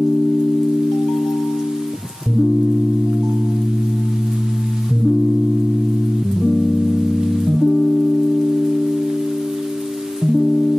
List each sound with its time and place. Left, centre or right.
7.2 s music: centre
10.2 s music: centre